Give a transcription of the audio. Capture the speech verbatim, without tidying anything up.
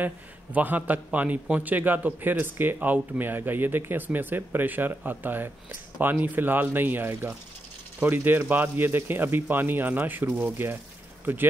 वहाँ तक पानी पहुँचेगा तो फिर इसके आउट में आएगा। ये देखें, इसमें से प्रेशर आता है, पानी फ़िलहाल नहीं आएगा। थोड़ी देर बाद ये देखें, अभी पानी आना शुरू हो गया है। तो।